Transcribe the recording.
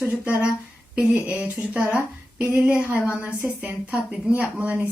Çocuklara belirli hayvanların seslerinin taklidini yapmalarını.